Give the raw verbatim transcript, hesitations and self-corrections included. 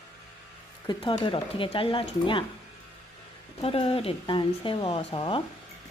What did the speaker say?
그 털을 어떻게 잘라주냐? 털을 일단 세워서.